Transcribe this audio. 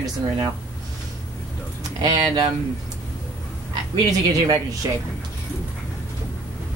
Anderson right now. And we need to get you back into shape.